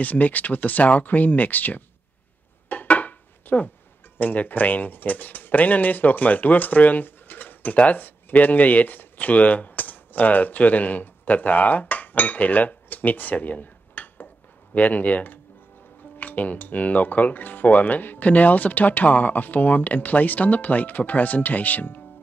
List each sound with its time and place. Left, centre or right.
0.0 s speech: left
2.7 s a sound: left
4.2 s speech: left